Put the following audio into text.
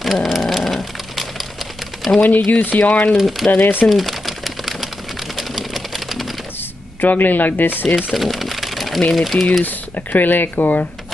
And when you use yarn that isn't struggling like this is, I mean, if you use acrylic or